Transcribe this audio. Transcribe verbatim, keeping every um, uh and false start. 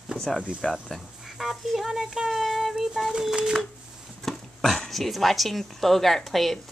Because that would be a bad thing. Happy Hanukkah, everybody! She's watching Bogart play.